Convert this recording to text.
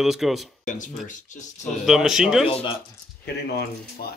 This goes. Guns first, just to the machine guns? Build up. Hitting on 5.